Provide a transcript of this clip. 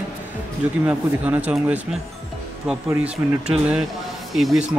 जो कि मैं आपको दिखाना चाहूँगा। इसमें प्रॉपर इसमें न्यूट्रल है, ABS।